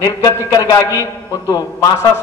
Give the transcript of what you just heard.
ನಿರ್ಗತಿಕರಿಗಾಗಿ ಒಂದು ಮಾಸ.